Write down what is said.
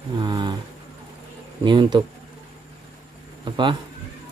Nah, ini untuk apa?